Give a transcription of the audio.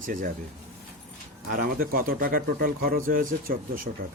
যাবে। আর আমাদের কত টাকা টোটাল খরচ হয়েছে? 1400 টাকা।